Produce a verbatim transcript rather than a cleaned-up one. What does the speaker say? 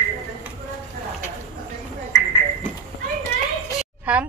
हम।